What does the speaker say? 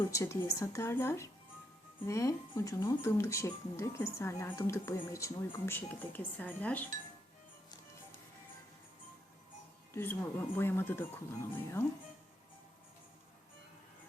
Fırça diye satarlar ve ucunu dımdık şeklinde keserler. Dımdık boyama için uygun bir şekilde keserler. Düz boyamada da kullanılıyor.